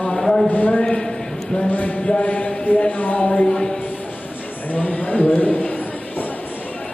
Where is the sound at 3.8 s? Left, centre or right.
Left.